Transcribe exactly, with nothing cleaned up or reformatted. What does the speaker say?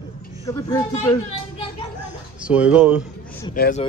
कहते face to face. सोएगा ऐसा।